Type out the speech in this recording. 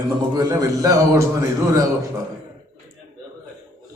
നമുക്കെല്ലാം എല്ലാ ആഘോഷം തന്നെ, ഇതും ഒരു ആഘോഷമാണ്.